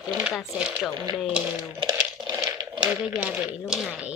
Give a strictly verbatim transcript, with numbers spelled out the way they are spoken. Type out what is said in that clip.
Chúng ta sẽ trộn đều với cái gia vị lúc nãy.